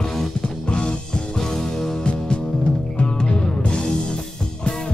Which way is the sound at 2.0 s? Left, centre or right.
Left.